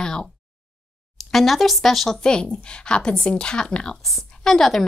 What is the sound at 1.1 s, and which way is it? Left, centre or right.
Speech, centre.